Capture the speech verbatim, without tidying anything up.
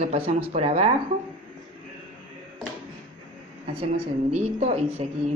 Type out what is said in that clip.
Lo pasamos por abajo, hacemos el nudito y seguimos.